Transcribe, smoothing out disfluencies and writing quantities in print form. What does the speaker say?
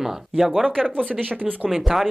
E agora eu quero que você deixe aqui nos comentários.